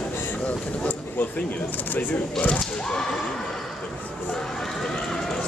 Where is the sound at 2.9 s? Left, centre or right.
Centre.